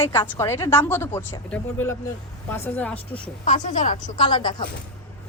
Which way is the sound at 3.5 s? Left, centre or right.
Left.